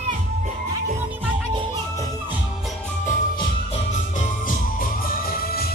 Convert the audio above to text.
નાની મોટી માતાજી.